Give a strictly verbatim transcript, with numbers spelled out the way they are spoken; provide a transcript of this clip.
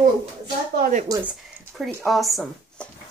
Was. I thought it was pretty awesome.